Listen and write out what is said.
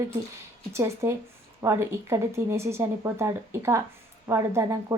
ఇచ్చేస్తే వాడు ఇక్కడే తినేసి చనిపోతాడు. ఇక వాడు ధనం కూడా.